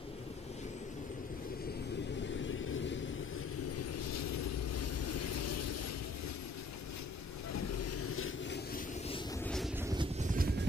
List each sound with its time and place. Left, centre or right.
2.4 s vehicle: left
3.7 s vehicle: left
7.5 s vehicle: left
9.5 s vehicle: centre
9.8 s helicopter: centre